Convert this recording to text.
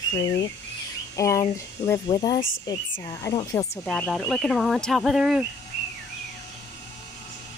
Free and live with us, it's I don't feel so bad about it. Look at them all on top of the roof.